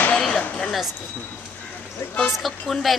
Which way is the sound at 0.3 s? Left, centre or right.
Centre.